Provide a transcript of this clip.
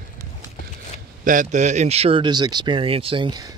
that the insured is experiencing.